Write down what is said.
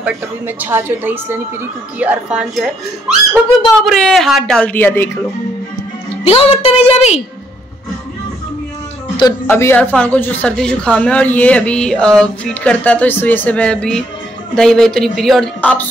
But अभी मैं छाछ और दही इसलिए नहीं पी रही क्योंकि अरफान जो है, बाप रे हाथ डाल दिया, देख लो, दिखाओ बदतमीजी अभी। तो अभी अरफान को जो सर्दी जुकाम है और ये अभी फीड करता है, तो इस वजह से मैं अभी दही वही तो नहीं पी रही। और आप।